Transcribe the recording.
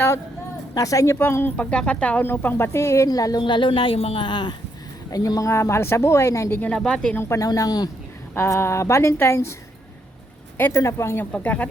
Out. Nasa inyo po ang pagkakataon upang batiin, lalong-lalo na yung mga inyong mga mahal sa buhay na hindi nyo nabati nung panahon ng Valentine's. Ito na po ang inyong pagkakataon.